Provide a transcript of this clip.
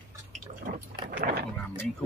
Còn làm mấy khúc.